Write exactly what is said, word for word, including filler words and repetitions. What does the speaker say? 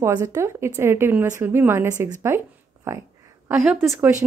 Positive, its additive inverse will be minus six by five. I hope this question